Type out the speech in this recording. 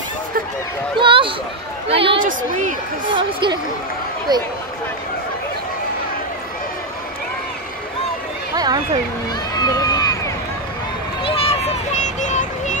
Well, I know, just wait. I was gonna wait. My arms are literally. We have some candy over here.